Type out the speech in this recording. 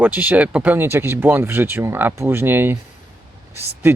Ci się popełnić jakiś błąd w życiu, a później wstydzić